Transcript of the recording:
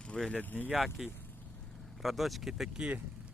Вигляд ніякий. Радочки такі.